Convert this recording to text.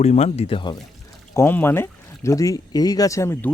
পরিমাণ দিতে হবে। কম মানে যদি এই গাছে আমি 2